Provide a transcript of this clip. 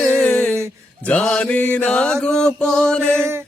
জানি না গোপনে।